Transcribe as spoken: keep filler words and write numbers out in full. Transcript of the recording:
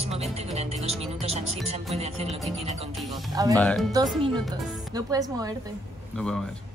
Moverte durante dos minutos, Ansichan puede hacer lo que quiera contigo. A ver, Vale. dos minutos. No puedes moverte. No puedo mover.